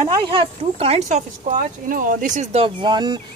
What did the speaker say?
And I have two kinds of squash. You know, this is the one.